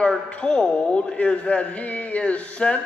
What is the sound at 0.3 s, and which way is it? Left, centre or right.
Speech, left.